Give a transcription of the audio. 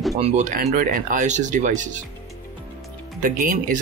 on both Android and iOS devices. The game is